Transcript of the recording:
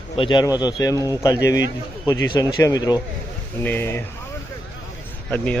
બજારમાં તો સેમ કાલ જેવી પોઝિશન છે મિત્રો. અને આજની.